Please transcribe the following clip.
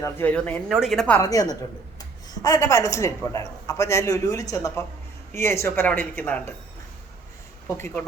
Energy വരുമെന്ന് എന്നോട് ഇങ്ങനെ പറഞ്ഞു തന്നിട്ടുണ്ട്. അതെന്റെ മനസ്സിലിരിപ്പുണ്ടായിരുന്നു. അപ്പം ഞാൻ ലുലുവിൽ ചെന്നപ്പം ഈ യേശുപ്പൻ അവിടെ ഇരിക്കുന്നുണ്ട്, പൊക്കിക്കൊണ്ട്.